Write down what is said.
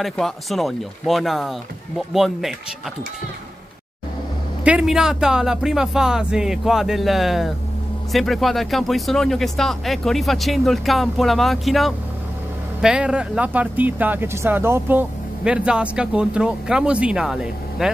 Qua Sonogno, buon match a tutti. Terminata la prima fase qua del, sempre qua dal campo di Sonogno, che sta, ecco, rifacendo il campo la macchina per la partita che ci sarà dopo, Verzasca contro Cramosinale.